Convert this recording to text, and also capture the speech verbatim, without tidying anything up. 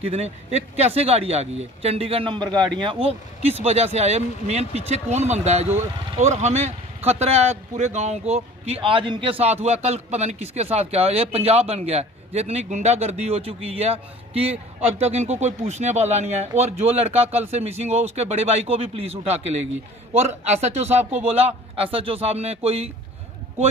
कितने, ये कैसे गाड़ी आ गई है? चंडीगढ़ नंबर गाड़ियाँ, वो किस वजह से आए? मेन पीछे कौन बंदा है जो? और हमें खतरा है पूरे गांव को कि आज इनके साथ हुआ, कल पता नहीं किसके साथ क्या हुआ। ये पंजाब बन गया है, ये इतनी गुंडागर्दी हो चुकी है कि अब तक इनको कोई पूछने वाला नहीं है। और जो लड़का कल से मिसिंग हो, उसके बड़े भाई को भी पुलिस उठा के लेगी। और S H O साहब को बोला, S H O साहब ने कोई। कोई।